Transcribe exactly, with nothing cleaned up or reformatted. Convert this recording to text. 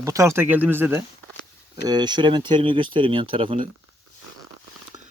Bu tarafta geldiğimizde de e, şöyle hemen termiği göstereyim yan tarafını.